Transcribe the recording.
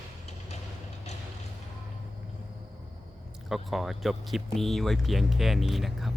ก็ขอจบคลิปนี้ไว้เพียงแค่นี้นะครับ